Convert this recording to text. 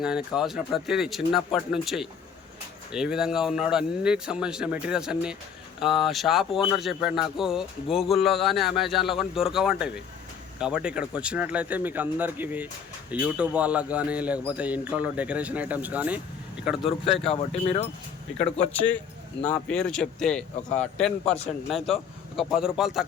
ఆయనకు కావాల్సిన ప్రతిదీ చిన్నప్పటి నుంచి ఏ విధంగా ఉన్నాడో అన్నికి సంబంధించిన మెటీరియల్స్ అన్నీ షాప్ ఓనర్ చెప్పాడు నాకు, గూగుల్లో కానీ అమెజాన్లో కానీ దొరకవంట ఇవి. కాబట్టి ఇక్కడికి వచ్చినట్లయితే మీకు అందరికీ ఇవి యూట్యూబ్ వాళ్ళకి కానీ లేకపోతే ఇంట్లో డెకరేషన్ ఐటమ్స్ కానీ ఇక్కడ దొరుకుతాయి. కాబట్టి మీరు ఇక్కడికి వచ్చి నా పేరు చెప్తే ఒక 10% నైతో ఒక 10 రూపాయలు తక్కువ.